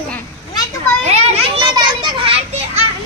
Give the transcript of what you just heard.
नहीं तो।